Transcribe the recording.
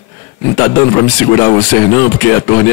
Não tá dando para me segurar vocês não, porque a torneira.